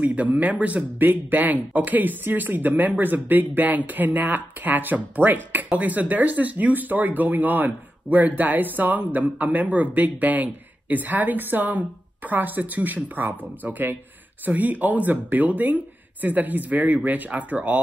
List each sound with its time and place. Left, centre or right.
0.0 s speech: right